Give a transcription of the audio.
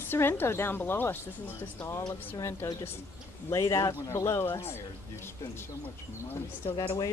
Sorrento down below us. This is just all of Sorrento, just laid out below us. You spend so much money. Still got a way.